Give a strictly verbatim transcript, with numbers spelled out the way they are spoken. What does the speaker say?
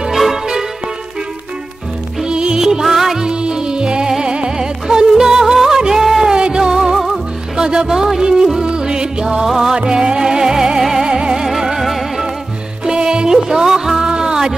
비바리에 콧노래도 꺼져버린 물결에 맹서하루.